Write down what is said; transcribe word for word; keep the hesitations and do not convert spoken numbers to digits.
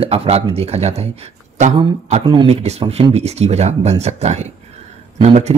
अफराद में देखा जाता है, ताहम ऑटोनोमिक डिसफंक्शन भी इसकी वजह बन सकता है। Number three.